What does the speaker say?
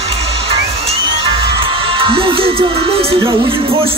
Yo, will you push?